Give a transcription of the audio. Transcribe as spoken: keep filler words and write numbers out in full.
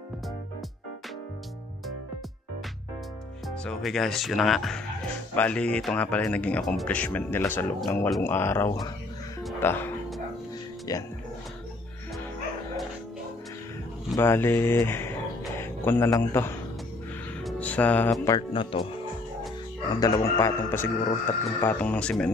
So hey guys, yun na nga. Bali, ito nga pala yung naging accomplishment nila sa loob ng walong araw. Ito. Yan. Bali, kun na lang to. Sa part na to, dalawang patong pa siguro, tatlong patong ng semento.